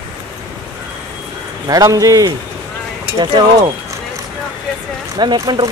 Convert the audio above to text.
Madam जी कैसे हो? Ma'am एक मिनट रुक।